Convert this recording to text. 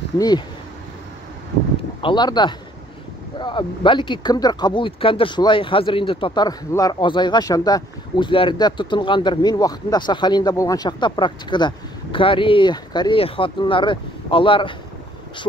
Ни, алар да бәлки кемдер кабул иткәндер, шулай хәзер инде татарлар азайгач, анда үзләре дә тотынгандыр. Мин вакытында Сахалинда булган чакта практикада Корея хатыннары алар.